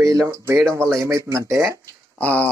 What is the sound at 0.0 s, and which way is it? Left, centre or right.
Speech, right.